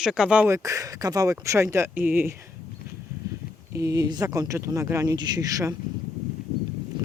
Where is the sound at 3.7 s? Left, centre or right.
Right.